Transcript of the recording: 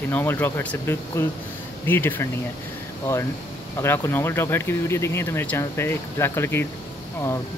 Normal drop head से बिल्कुल भी डिफरेंट नहीं है। और अगर आपको normal drop head की भी वीडियो देखनी है तो मेरे चैनल पे एक ब्लैक कलर की।